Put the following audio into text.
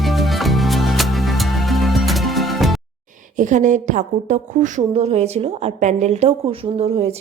এখানে ঠাকুরটা খুব সুন্দর হয়েছিল আর প্যান্ডেলটাও খুব সুন্দর হয়েছিল।